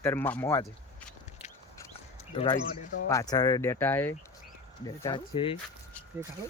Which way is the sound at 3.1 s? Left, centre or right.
Centre.